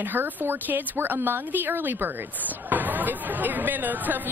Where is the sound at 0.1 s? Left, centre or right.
Right.